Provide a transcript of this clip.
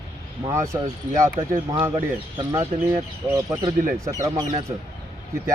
या आताचे महाआघाडी आहे, त्यांना त्यांनी एक पत्र दिलं आहे 17 मागण्याचं की त्या.